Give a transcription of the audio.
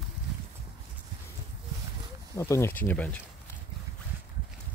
No to niech ci nie będzie.